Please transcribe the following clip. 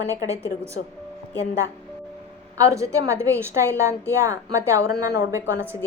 ಮನೆ ಕಡೆ ತಿರುಗಿಸು ಎಂದ. ಅವ್ರ ಜೊತೆ ಮದುವೆ ಇಷ್ಟ ಇಲ್ಲ ಅಂತೀಯಾ, ಮತ್ತೆ ಅವರನ್ನು ನೋಡಬೇಕು ಅನ್ನಿಸಿದ್ಯಾ?